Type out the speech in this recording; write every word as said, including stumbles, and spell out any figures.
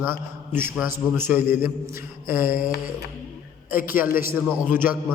Düşmez, bunu söyleyelim. Ee, ek yerleştirme olacak mı?